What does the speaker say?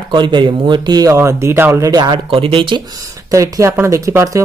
କରିପାରିବେ। ମୁଁ ଏଠି 2ଟା ଅଲରେଡି ଆଡ୍ କରିଦେଇଛି। ତ ଏଠି ଆପଣ ଦେଖିପାରୁଥିବେ।